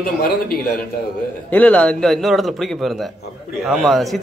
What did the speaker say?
மறந்துட்டீங்களா ரெண்டாவது? இல்லை இல்லை, இன்னொரு இடத்துல பிடிக்க போயிருந்தேன். ஆமாம்.